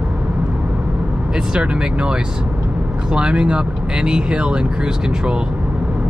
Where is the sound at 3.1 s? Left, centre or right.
Centre.